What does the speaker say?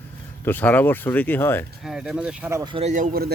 তো সারা বছরে কি হয়? হ্যাঁ, এটার মধ্যে সারা বছর এই যে উপরে।